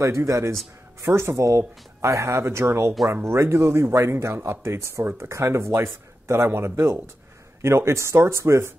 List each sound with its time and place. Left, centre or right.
0.0 s speech: right